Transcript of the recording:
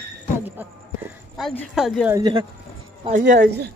आजा आजा आजा आजा आजा आजा।